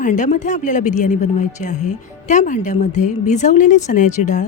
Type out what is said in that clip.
भांड्यामध्ये आपल्याला बिर्याणी बनवायची आहे त्या भांड्यामध्ये भिजवलेली चण्याची डाळ.